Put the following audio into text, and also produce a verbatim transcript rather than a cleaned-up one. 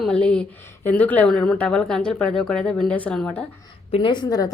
మళ్ళీ ఎందుకులే ఉండడం టవల్ కాంచెలు ప్రతి ఒక్కరైతే పిండేస్తాను అనమాట. పిండేసిన తర్వాత.